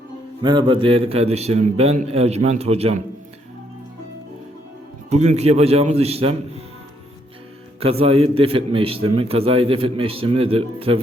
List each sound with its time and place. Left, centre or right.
0.4 s a man's voice: right
5.0 s a man's voice: right
7.8 s a man's voice: right